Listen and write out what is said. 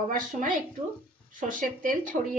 হবার সময় একটু সর্ষের তেল ছড়িয়ে।